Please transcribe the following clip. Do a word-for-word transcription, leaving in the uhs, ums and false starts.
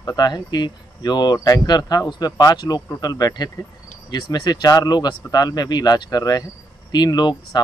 पता है कि जो टैंकर था उसमें पांच लोग टोटल बैठे थे, जिसमें से चार लोग अस्पताल में अभी इलाज कर रहे हैं, तीन लोग।